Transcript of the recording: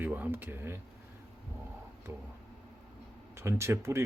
함께 또 전체 뿌리.